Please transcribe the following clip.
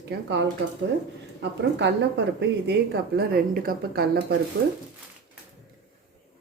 கால் cup. அப்புறம் கடலப்பருப்பு இதே கப்பில் 2 கப்பு கடலப்பருப்பு.